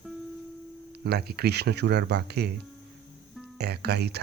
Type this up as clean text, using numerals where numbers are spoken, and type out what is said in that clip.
নাকি কৃষ্ণচূড়ার বাঁকে একাই?